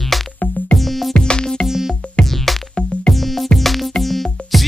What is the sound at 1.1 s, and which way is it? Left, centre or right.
Music, left.